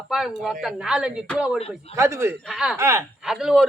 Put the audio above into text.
அப்பா உங்க ஒருத்தன் 4-5 தூள ஓடி போச்சு. கதவு. அதுல ஒரு.